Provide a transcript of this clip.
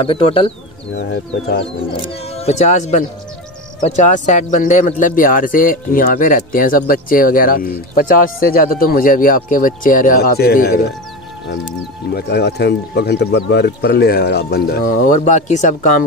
यहाँ पे टोटल? यहाँ है 50 बंदा। 50-60 बंदे मतलब बिहार से यहाँ पे रहते हैं सब बच्चे वगैरह। 50 से ज़्यादा तो मुझे अभी आपके बच्चे अरे आप ही दिख रहे हो। अखन तो परले है बंदा। हाँ, और बाकी सब काम।